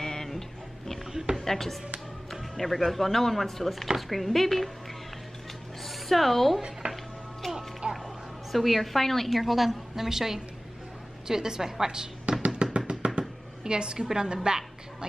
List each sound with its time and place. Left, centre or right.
0.0 s a sound: centre
1.4 s speech: centre
5.9 s speech: centre
6.8 s music: right
7.9 s a woman's voice: centre; by 12.4 s right
12.4 s finger snapping: right
13.7 s a woman's voice: right